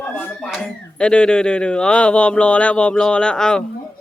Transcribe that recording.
เออดูดูดูดูอ๋อวอร์มรอแล้ววอร์มรอแล้วเอา